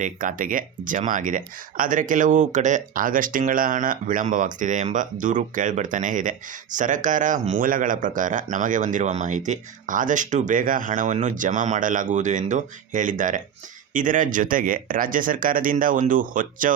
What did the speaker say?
ಖಾತೆಗೆ ಜಮಾ ಆಗಿದೆ. ಆದರೆ ಕೆಲವು ಕಡೆ ಆಗಸ್ಟ್ ತಿಂಗಳ ಹಣ ವಿಳಂಬವಾಗ್ತಿದೆ ಎಂಬ ದೂರು ಕೇಳಿಬರ್ತಾನೆ ಇದೆ. ಸರ್ಕಾರ ಮೂಲಗಳ ಪ್ರಕಾರ ನಮಗೆ ಬಂದಿರುವ ಮಾಹಿತಿ, ಆದಷ್ಟು ಬೇಗ ಹಣವನ್ನು ಜಮಾ ಮಾಡಲಾಗುವುದು ಎಂದು ಹೇಳಿದ್ದಾರೆ. ಇದರ ಜೊತೆಗೆ ರಾಜ್ಯ ಸರ್ಕಾರದಿಂದ ಒಂದು ಹೊಚ್ಚ.